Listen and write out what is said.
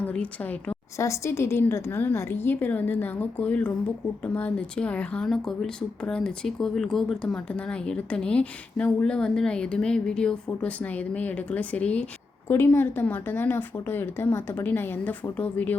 நாங்கள் ரீச் ஆகிட்டோம். சஷ்டி திதின்றதுனால நிறைய பேர் வந்திருந்தாங்க. கோவில் ரொம்ப கூட்டமாக இருந்துச்சு. அழகான கோவில், சூப்பராக இருந்துச்சு. கோவில் கோபுரத்தை மட்டும்தான் நான் எடுத்தேனே. ஏன்னா உள்ளே வந்து நான் எதுவுமே வீடியோ ஃபோட்டோஸ் நான் எதுவுமே எடுக்கலை. சரி, கொடிமரத்தை மட்டும்தான் நான் ஃபோட்டோ எடுத்தேன். மற்றபடி நான் எந்த ஃபோட்டோ வீடியோ.